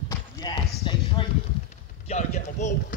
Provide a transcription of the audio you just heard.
Yes, stay straight. Go get my ball.